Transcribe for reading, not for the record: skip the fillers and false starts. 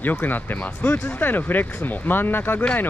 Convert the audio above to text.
良くなってます。ブーツ自体のフレックスも真ん中ぐらいの